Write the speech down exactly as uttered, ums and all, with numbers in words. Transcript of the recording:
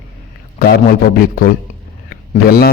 Carmel public school, இது எல்லாம்.